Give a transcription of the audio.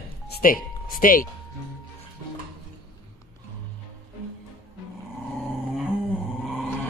Stay, stay.